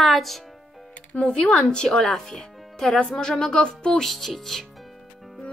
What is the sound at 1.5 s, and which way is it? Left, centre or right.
Speech, centre.